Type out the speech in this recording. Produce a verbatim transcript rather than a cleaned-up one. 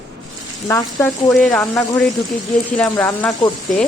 নাস্তা করে রান্নাঘরে ঢুকে গিয়েছিলাম রান্না করতে।